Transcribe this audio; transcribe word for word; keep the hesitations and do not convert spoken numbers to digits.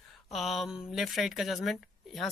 Left right का adjustment यहाँ।